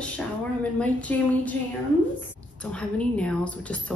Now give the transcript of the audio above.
Shower, I'm in my jammy jams. Don't have any nails, which is so